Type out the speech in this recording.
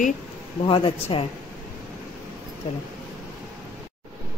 बहुत अच्छा है। चलो।